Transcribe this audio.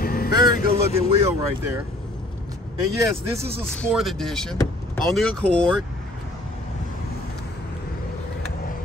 Very good looking wheel right there. And yes, this is a sport edition on the Accord.